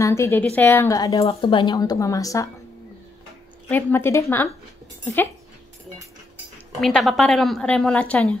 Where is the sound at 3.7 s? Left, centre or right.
Centre.